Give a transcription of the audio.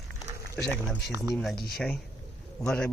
Żegnam się z nim na dzisiaj. Uważaj,